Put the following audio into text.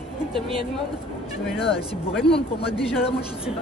T'as mis de monde. Mais là, c'est bourré de monde pour moi. Déjà là, moi, je sais pas.